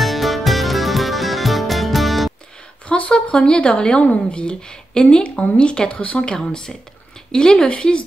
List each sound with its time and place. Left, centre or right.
0.0 s music: centre
2.9 s speech: left